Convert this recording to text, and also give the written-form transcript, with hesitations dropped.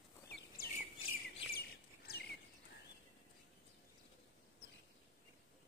(no speech)